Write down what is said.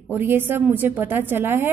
और ये सब मुझे पता चला है।